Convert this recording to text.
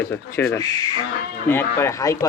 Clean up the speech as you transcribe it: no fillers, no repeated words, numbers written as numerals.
ছেড়ে দেন। একবারে হাই।